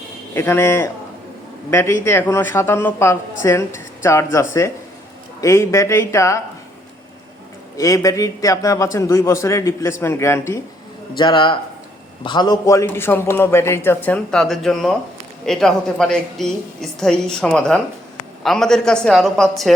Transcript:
এখানে ব্যাটারিতে এখনও 57% চার্জ আছে। এই ব্যাটারিতে আপনারা পাচ্ছেন 2 বছরের রিপ্লেসমেন্ট গ্যারান্টি। যারা ভালো কোয়ালিটি সম্পন্ন ব্যাটারি চাচ্ছেন, তাদের জন্য এটা হতে পারে একটি স্থায়ী সমাধান। আমাদের কাছে আরও পাচ্ছে।